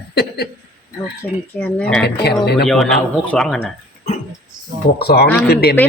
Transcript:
เอาแข็งๆ เลย เอาแข็งๆ เลยนะ ตัวเดียวนะ เอา 62 หั่นน่ะ 62 นี่คือเด่น